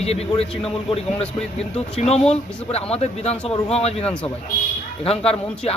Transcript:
BJP করি, তৃণমূল করি, কংগ্রেস করি, কিন্তু তৃণমূল বিশেষ করে আমাদের বিধানসভা রূপগঞ্জ বিধানসভায় এখানকার মন্ত্রী।